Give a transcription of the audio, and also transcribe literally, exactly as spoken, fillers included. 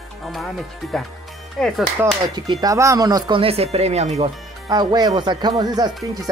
No mames, chiquita. Eso es todo, chiquita. Vámonos con ese premio, amigos. A huevo, sacamos esas pinches.